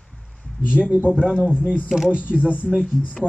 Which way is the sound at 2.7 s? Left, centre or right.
Centre.